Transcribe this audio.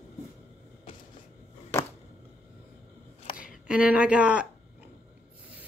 And then I got